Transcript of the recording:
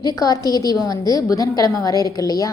திருக்கார்த்திகை தீபம் வந்து புதன்கிழமை வர இருக்கு இல்லையா?